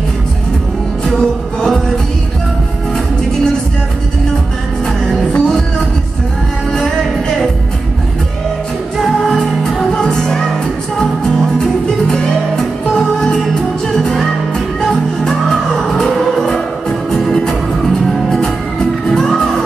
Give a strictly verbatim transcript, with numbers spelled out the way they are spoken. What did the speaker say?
To hold your body close. Take another step to the no man's land for the longest time, lady. I need you, darling. I won't set the tone. If you feel me falling, won't you let me know? Oh.